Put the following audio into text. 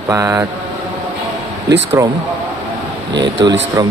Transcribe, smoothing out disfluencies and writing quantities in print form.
Terdapat list chrome, yaitu list chrome.